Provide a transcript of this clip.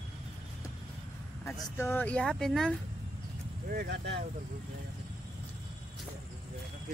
आज तो यहाँ पे ना।